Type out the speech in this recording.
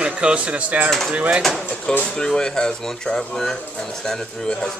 A coast and a standard three-way? A coast three-way has one traveler, and a standard three-way has